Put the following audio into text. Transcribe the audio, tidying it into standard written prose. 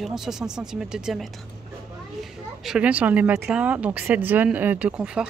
Environ 60 cm de diamètre. Je reviens sur les matelas, donc cette zone de confort.